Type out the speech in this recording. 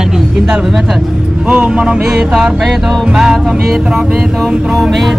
किन्ताल भूमिमा छ। ओम मनो मे तर्पयतोम वाच मे त्रपेतोम त्रो मे।